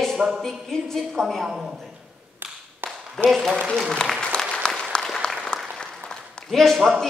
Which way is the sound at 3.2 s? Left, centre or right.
Centre.